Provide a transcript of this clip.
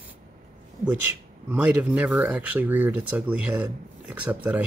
which might have never actually reared its ugly head, except that I